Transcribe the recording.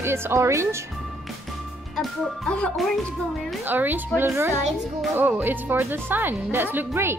It's orange. Orange balloon. Orange balloon. Oh, it's for the sun. That's look great.